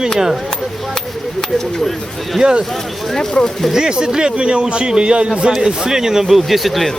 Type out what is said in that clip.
Меня. Я 10 лет меня учили, я с Лениным был 10 лет.